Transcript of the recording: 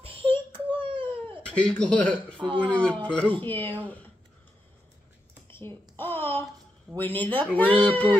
Piglet. Piglet for Winnie the Pooh. Cute. Cute. Oh, Winnie the Pooh. Winnie the Pooh.